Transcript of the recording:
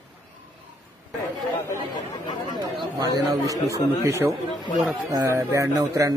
माझे नाव विष्णू सोनू केशव, 9293.